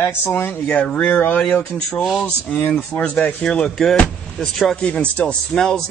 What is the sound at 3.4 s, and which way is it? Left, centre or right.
Music, centre.